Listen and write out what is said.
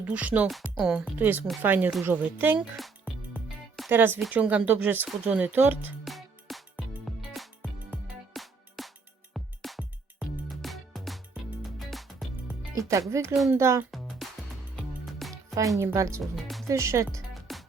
Duszno. O, tu jest mój fajny różowy tynk. Teraz wyciągam dobrze schłodzony tort. I tak wygląda. Fajnie bardzo wyszedł.